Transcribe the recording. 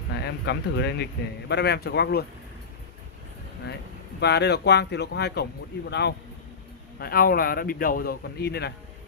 Đấy, em cắm thử đây nghịch để bắt em cho các bác luôn. Đấy. Và đây là quang thì nó có hai cổng, một in một out. Đấy, out là đã bịp đầu rồi, còn in đây này.